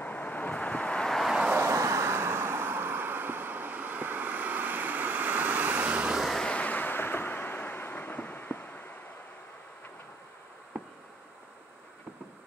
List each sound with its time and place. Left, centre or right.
0.0 s vehicle: left
1.6 s vehicle: right
6.5 s vehicle: left